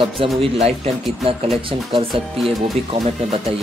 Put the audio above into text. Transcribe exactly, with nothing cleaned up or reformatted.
कब्जा movie life time कितना collection कर सकती है वो भी कमेंट में बताइए।